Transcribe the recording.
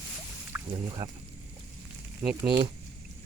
เดี๋ยวนี้ครับ เม็ดมี